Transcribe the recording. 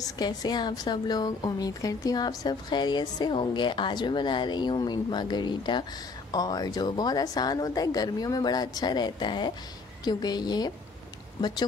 कैसे हैं आप सब लोग? उम्मीद करती हूँ आप सब खैरियत से होंगे। आज मैं बना रही हूँ मिंट मार्गरीटा, और जो बहुत आसान होता है, गर्मियों में बड़ा अच्छा रहता है क्योंकि ये बच्चों।